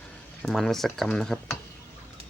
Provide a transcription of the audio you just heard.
น้ำมันไว้สักกำนะครับ